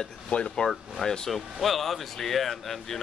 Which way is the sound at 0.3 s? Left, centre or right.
Left.